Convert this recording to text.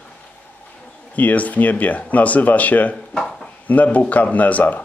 I jest w niebie. Nazywa się Nebukadnezar.